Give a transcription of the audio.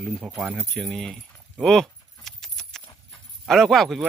รุ่นพ่อควานครับเชือกนี้ โอ้ เอาแล้วคว้าคุณ